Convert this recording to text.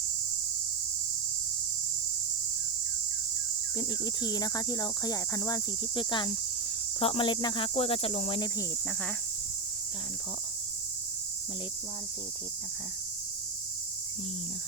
เป็นอีกวิธีนะคะ ที่เราขยายพันธุ์ว่านสีทิศด้วยการ เพาะเมล็ดนะคะ กล้วยก็จะลงไว้ในเพจนะคะ การเพาะ เมล็ดว่านสีทิศนะคะ นี่นะคะ